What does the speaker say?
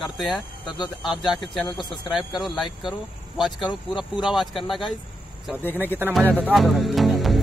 करते हैं। तब तक आप जाके चैनल को सब्सक्राइब करो, लाइक करो, वॉच करो, पूरा पूरा वॉच करना गाइस। तो देखने कितना मजा आता है।